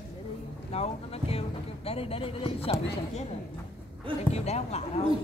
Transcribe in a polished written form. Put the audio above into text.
Đâu, nó kêu đá đi, đá đi, đá đi, sợ bị sợ chết rồi. Em kêu đá không lại đâu.